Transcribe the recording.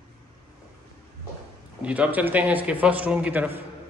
जी तो अब चलते हैं इसके फर्स्ट रूम की तरफ।